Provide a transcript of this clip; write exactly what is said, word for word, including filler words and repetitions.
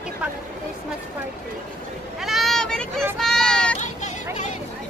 Pag Christmas party. Hello! Merry Christmas!